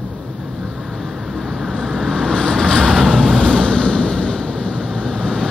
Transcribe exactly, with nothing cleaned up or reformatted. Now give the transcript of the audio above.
(no speech)